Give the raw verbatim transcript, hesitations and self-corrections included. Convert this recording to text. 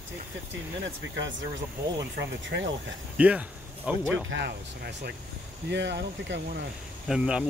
Take fifteen minutes because there was a bull in front of the trailhead. Yeah. Oh, With two well. cows, and I was like, yeah, I don't think I want to. And I'm